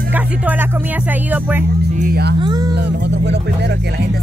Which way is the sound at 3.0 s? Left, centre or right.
Right.